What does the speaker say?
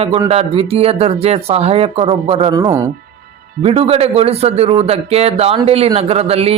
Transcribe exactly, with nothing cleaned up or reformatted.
ಗೊಂಡ ದ್ವಿತೀಯ ದರ್ಜೆ ಸಹಾಯಕರೊಬ್ಬರನ್ನು ಬಿಡುಗಡೆಗೊಳಿಸದಿರುವುದಕ್ಕೆ ದಾಂಡೇಲಿ ನಗರದಲ್ಲಿ.